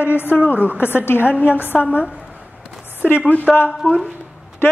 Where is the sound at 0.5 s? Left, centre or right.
Right.